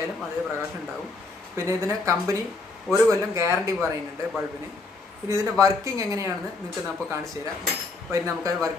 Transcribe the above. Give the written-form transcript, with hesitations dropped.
അതേ പ്രകാശം ഉണ്ടാവും. പിന്നെ ഇതിന് കമ്പനി ഒരു കൊല്ലം ഗ്യാരണ്ടി പറയുന്നുണ്ട് ബൾബിന്. പിന്നെ ഇതിന്റെ വർക്കിംഗ് എങ്ങനെയാണെന്ന് നിങ്ങൾക്ക് ഞാൻ ഇപ്പോൾ കാണിച്ചു തരാം. അപ്പോൾ നമുക്കത് വർക്ക്.